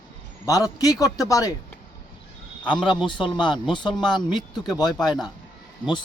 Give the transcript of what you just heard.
ভারত কি করতে পারে? আমরা মুসলমান, মুসলমান মৃত্যুকে ভয় পায় না।